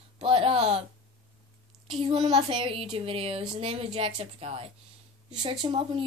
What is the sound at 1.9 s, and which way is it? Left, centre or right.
A woman's voice, right.